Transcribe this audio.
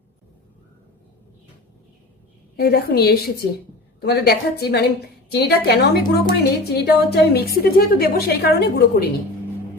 এই দেখো নিয়ে এসেছি, তোমাদের দেখাচ্ছি। মানে চিনিটা কেন আমি গুঁড়ো করিনি, চিনিটা হচ্ছে আমি মিক্সিতে যেহেতু দেবো সেই কারণে গুঁড়ো করিনি।